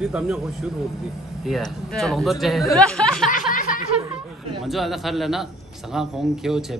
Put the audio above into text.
འདི་དམ་ཉོ་ཁོ་ཞུ་ཐུང་འདི། དེ་ཡ། ཅོ་ལོང་དོ་སྤྲད། ང་ཚོ་ཨ་ད་ག་རེ་ལབ་ན་ཟ་ཁང་གོང་ཁེའུ་བྱས།